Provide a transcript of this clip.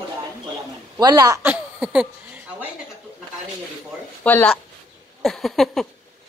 Wala man. Wala. Away nakaano niyo before? Wala.